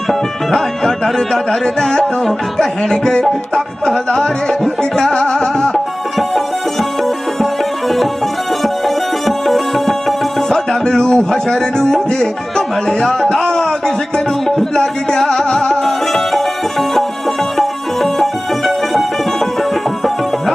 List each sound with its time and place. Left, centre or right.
0.1 s music: centre
5.7 s music: centre
9.2 s music: centre
10.5 s music: centre
11.3 s speech: centre
14.4 s music: centre
14.8 s music: centre
17.6 s music: centre